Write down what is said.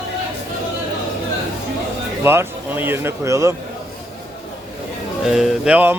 Var. Onu yerine koyalım. Devam.